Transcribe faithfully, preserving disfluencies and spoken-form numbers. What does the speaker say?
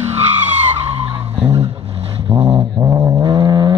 (no speech)